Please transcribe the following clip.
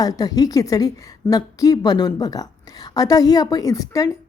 तर ही खिचडी नक्की बनवून बघा. आता ही आपण इन्स्टंट.